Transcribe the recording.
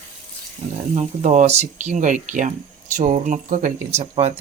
അതായത് നമുക്ക് ദോശയ്ക്കും കഴിക്കാം, ചോറിനൊക്കെ കഴിക്കാം, ചപ്പാത്തി.